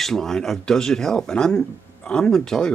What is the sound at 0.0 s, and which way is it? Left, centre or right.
Speech, centre.